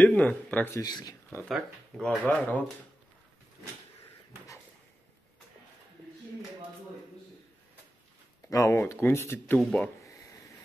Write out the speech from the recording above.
Видно практически. А так, глаза, рот. А вот, Кунституба.